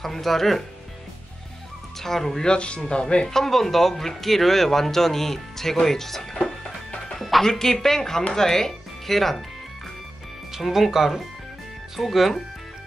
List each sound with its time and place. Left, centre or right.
0.0 s speech: centre
2.0 s speech: centre
2.4 s speech: left
3.3 s speech: centre
7.2 s music: centre
7.4 s speech: centre
10.5 s speech: centre